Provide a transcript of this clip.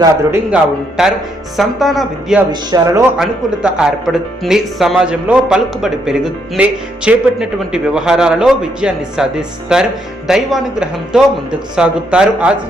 దృఢంగా ఉంటారు. సంతాన విద్యా విషయాలలో అనుకూలత ఏర్పడుతుంది. సమాజంలో పలుకుబడి పెరుగుతుంది. చేపట్టినటువంటి వ్యవహారాలలో విజయాన్ని సాధిస్తారు. దైవానుగ్రహంతో ముందుకు సాగుతారు.